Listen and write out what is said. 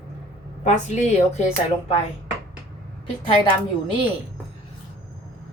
พาสลีย์โอเคใส่ลงไป พริกไทยดำอยู่นี่